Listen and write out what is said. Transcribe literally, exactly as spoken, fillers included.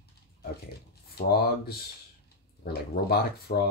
Okay, frogs, or like robotic frogs.